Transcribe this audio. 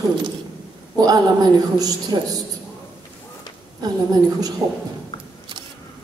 Hund och alla människors tröst. Alla människors hopp.